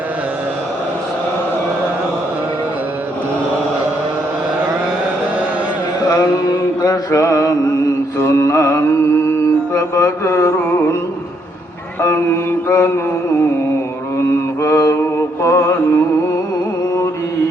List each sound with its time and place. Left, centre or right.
6.1 s mantra: left
12.0 s mantra: left
14.6 s mantra: left